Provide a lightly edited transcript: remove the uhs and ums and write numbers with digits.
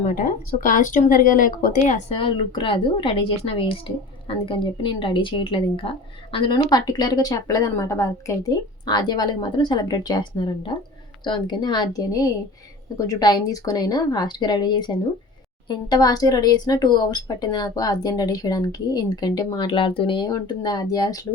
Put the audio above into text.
అనమాట. So costume సరిగా లేకపోతే అస్సలు లుక్ రాదు, రెడీ చేసిన వేస్ట్. అందుకని చెప్పి నేను రెడీ చేయట్లేదు ఇంకా. అందులోనూ పర్టికులర్గా చెప్పలేదన్నమాట భరత్కి అయితే. ఆద్య వాళ్ళకి మాత్రం సెలబ్రేట్ చేస్తున్నారంట. సో అందుకని ఆద్యనే కొంచెం టైం తీసుకొని అయినా ఫాస్ట్గా రెడీ చేశాను. ఎంత ఫాస్ట్గా రెడీ చేసినా 2 అవర్స్ పట్టింది నాకు ఆద్యని రెడీ చేయడానికి. ఎందుకంటే మాట్లాడుతూనే ఉంటుంది ఆద్య అసలు.